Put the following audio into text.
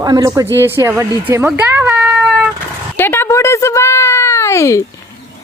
અમે લોકો જઈએ છીએ હવે ડીજેમાં ગાવા. ટેટા બોડસ ભાઈ.